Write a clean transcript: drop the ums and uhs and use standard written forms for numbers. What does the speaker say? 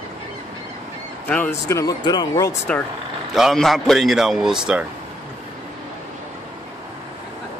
I know this is gonna look good on WorldStar. I'm not putting it on WorldStar.